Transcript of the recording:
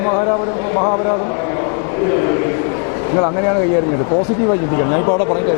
മഹാപരാധം. നിങ്ങൾ അങ്ങനെയാണ് കൈകാര്യം ചെയ്യേണ്ടത്. പോസിറ്റീവായി ചിന്തിക്കണം. ഞാനിപ്പോൾ അവിടെ പറഞ്ഞില്ല.